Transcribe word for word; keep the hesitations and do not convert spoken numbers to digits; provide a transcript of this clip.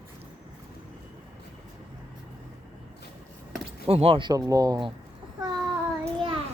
Oy maşallah.